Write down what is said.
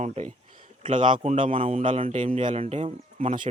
ఉంటాయి. ఇట్లా కాకుండా మనం ఉండాలంటే ఏం చేయాలంటే మన.